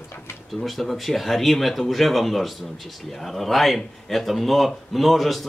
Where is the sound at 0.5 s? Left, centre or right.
Centre.